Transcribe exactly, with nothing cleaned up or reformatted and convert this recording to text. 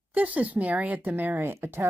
This is Mary at the Mary.